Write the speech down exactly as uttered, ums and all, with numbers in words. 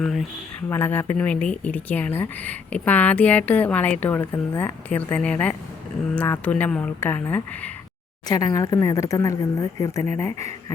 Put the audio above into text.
വളകാപ്പിന് വേണ്ടി ഇരിക്കുകയാണ്. ഇപ്പം ആദ്യമായിട്ട് വളയിട്ട് കൊടുക്കുന്നത് കീർത്തനയുടെ നാത്തൂന്റെ മോൾക്കാണ്. ചടങ്ങുകൾക്ക് നേതൃത്വം നൽകുന്നത് കീർത്തനയുടെ.